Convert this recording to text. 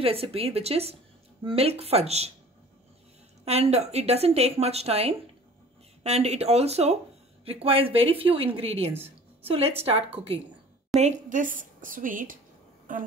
Recipe, which is milk fudge, and it doesn't take much time and it also requires very few ingredients. So let's start cooking. Make this sweet. I'm